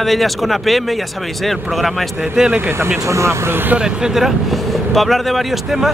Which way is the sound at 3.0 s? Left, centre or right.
Right.